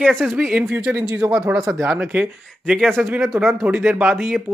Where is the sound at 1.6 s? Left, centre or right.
Centre.